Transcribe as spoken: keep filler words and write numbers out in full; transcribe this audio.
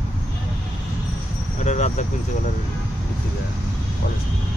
ওটা রাজ্জাক প্রিন্সিপালের কলেজ।